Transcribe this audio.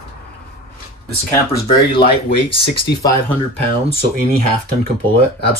This camper is very lightweight, 6,500 pounds, so any half ton can pull it.